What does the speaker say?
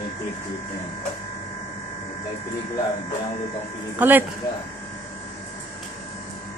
Yung kulit-kulit na yan. Tayo pelikula, download ang pelikula. Kulit.